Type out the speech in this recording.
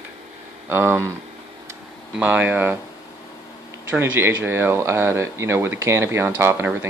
My Turnigy HAL, I had it, you know, with the canopy on top and everything.